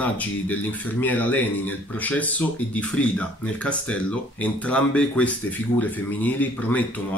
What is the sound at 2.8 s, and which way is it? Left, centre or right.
Speech, centre.